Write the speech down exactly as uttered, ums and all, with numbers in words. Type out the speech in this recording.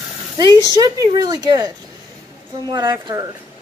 They should be really good, from what I've heard.